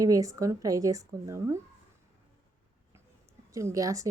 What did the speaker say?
వేసుకొని ఫ్రై చేసుకుందాము. కొంచెం గ్యాస్.